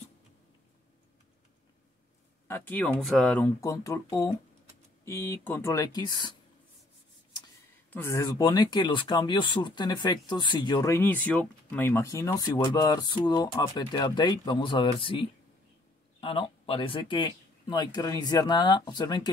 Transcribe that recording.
Aquí vamos a dar un control O y control X. Entonces se supone que los cambios surten efectos si yo reinicio, me imagino, si vuelvo a dar sudo apt update, vamos a ver si... Ah, no, parece que no hay que reiniciar nada. Observen que